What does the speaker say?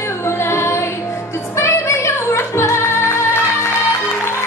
Light. 'Cause baby, you're a fire.